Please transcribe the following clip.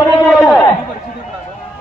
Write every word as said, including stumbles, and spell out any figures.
है।